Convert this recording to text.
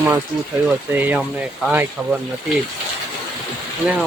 શું થયું હશે એ અમને કાંઈ ખબર નથી. અને.